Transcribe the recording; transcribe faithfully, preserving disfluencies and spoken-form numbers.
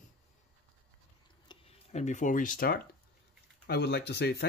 And before we start, I would like to say thank